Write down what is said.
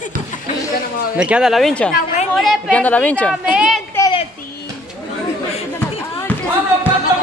¿De qué anda la vincha? ¿De qué anda la vincha? De ti.